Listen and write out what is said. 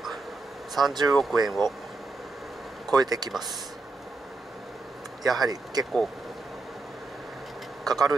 30億円を超えてきます。やはり結構かかる。